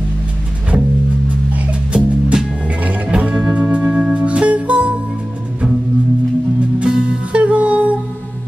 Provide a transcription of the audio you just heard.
Rêvons, rêvons.